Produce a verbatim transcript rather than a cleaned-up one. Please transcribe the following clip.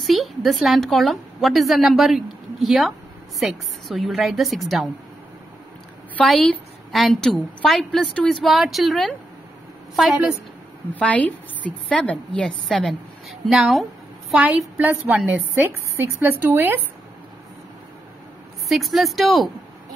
See the slant column. What is the number here? six. So you will write the six down. five and two. five plus two is what, children? five plus five, six, seven. Yes, seven. Now five plus one is six. six plus two is? six plus two.